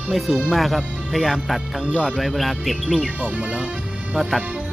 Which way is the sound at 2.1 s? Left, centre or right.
Centre.